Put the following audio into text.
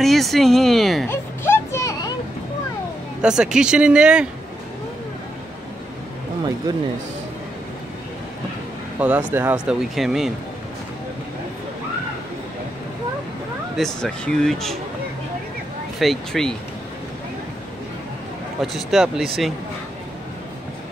Is in here? It's kitchen and toilet. That's a kitchen in there? Oh my goodness. Oh, that's the house that we came in. This is a huge fake tree. Watch your step, Lizzie.